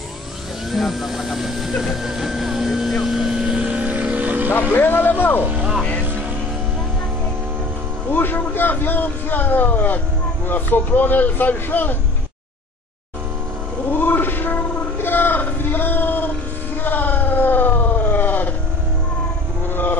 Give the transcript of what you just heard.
Tá pleno, alemão? Puxa, porque o avião soprou, né? Ele sai do chão, né? Puxa, porque o avião.